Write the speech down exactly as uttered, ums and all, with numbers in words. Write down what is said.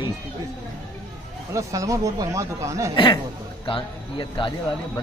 मतलब सलमान रोड पर हमारी दुकान है। का, ये काले वाले।